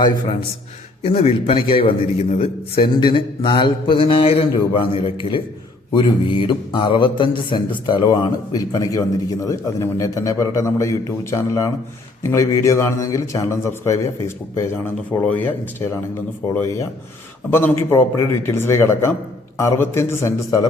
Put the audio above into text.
Hi friends, ഇന്ന് വിൽപ്പനയ്ക്കായി വന്നിരിക്കുന്നത് സെന്റിന് 40,000 രൂപ നിരക്കിൽ ഒരു വീടും 65 സെന്റ് സ്ഥലവുമാണ് വിൽപ്പനയ്ക്ക് വന്നിരിക്കുന്നത്. അതിന് മുന്നേ തന്നെ പറയട്ടെ, നമ്മുടെ യൂട്യൂബ് ചാനലാണ്. നിങ്ങൾ ഈ വീഡിയോ കാണുന്നെങ്കിൽ ചാനൽ സബ്സ്ക്രൈബ് ചെയ്യുക, ഫേസ്ബുക്ക് പേജാണെന്ന് ഫോളോ ചെയ്യുക, ഇൻസ്റ്റയിലാണെങ്കിലും ഒന്ന് ഫോളോ ചെയ്യുക. അപ്പോൾ നമുക്ക് ഈ പ്രോപ്പർട്ടി ഡീറ്റെയിൽസിലേക്ക് കടക്കാം. 65 സെന്റ് സ്ഥലം.